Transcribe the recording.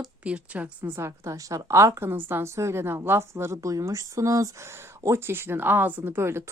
Yırtacaksınız arkadaşlar. Arkanızdan söylenen lafları duymuşsunuz. O kişinin ağzını böyle